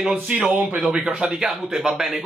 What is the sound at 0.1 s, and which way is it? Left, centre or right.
Speech, right.